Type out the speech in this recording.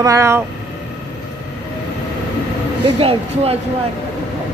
拜喽！这个出来出来。